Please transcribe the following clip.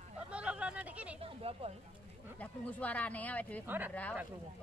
Kok loro-loro ndek kene? Lah krungu suarane awake dhewe gembira. Ora krungu.